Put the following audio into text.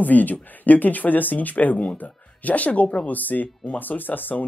Vídeo. E eu queria te fazer a seguinte pergunta. Já chegou para você uma solicitação